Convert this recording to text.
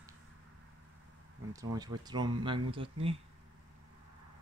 Nem tudom, hogy hogy tudom megmutatni.